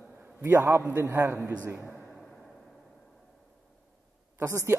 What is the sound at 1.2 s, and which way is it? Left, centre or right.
Speech, right.